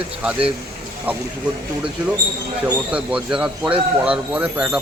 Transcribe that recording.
ছাদে কাপড় শুকোতে উঠেছিল, সে অবস্থায় বজ্রাঘাত পড়ে, পড়ার পরে একটা।